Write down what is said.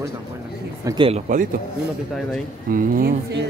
¿A qué? ¿Los cuadritos? Uno que está ahí.